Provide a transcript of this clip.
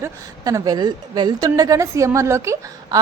తను వెళ్తుండగానే సిఎంఆర్లోకి.